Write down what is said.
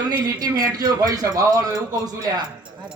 એમની લીટી મેટજો ભાઈ, સભાવાળો, એવું કહું છું લ્યા.